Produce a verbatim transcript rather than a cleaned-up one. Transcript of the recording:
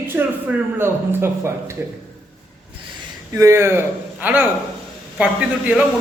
Feature ஃபிலிமில் வந்த பாட்டு இது. ஆனால் பட்டி தொட்டியெல்லாம்.